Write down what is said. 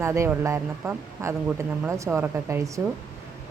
അതേ ഉള്ളായിരുന്നു. അപ്പം അതും കൂട്ടി നമ്മൾ ചോറൊക്കെ കഴിച്ചു.